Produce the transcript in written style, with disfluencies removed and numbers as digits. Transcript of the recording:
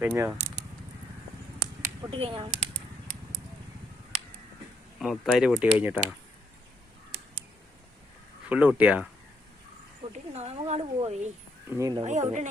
കഴിഞ്ഞോ? പൊട്ടിക്കഴിഞ്ഞോ? മൊത്തമായിട്ട് പൊട്ടി കഴിഞ്ഞിട്ടാ. ഫുള്ള് പൊട്ടിയാ? പൊട്ടിട്ടുണ്ടോ? നമുക്ക് പോവേ. ഇനി ഉണ്ടാവും.